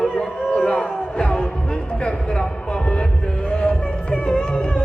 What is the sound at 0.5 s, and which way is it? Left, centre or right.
Music, centre.